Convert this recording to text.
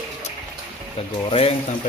Kita goreng sampai